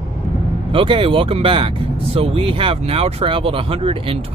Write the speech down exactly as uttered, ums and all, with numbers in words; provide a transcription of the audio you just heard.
Okay, welcome back. So we have now traveled a hundred and